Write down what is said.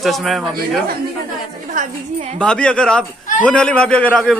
चश्मे है मम्मी के। भाभी जी है। भाभी अगर आप होने वाली भाभी अगर आप ये।